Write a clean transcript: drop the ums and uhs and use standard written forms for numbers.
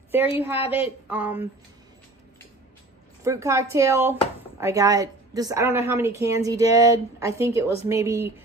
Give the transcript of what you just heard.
There you have it. Fruit cocktail. I got this, I don't know how many cans he did. I think it was maybe